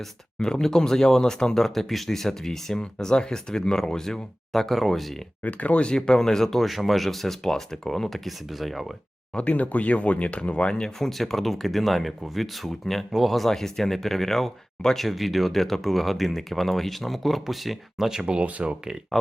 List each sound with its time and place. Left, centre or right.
0.3 s speech: left
2.7 s speech: centre
5.4 s speech: left
5.9 s speech: centre
6.7 s speech: centre
9.3 s speech: left
11.0 s speech: centre
18.4 s speech: right
19.1 s speech: centre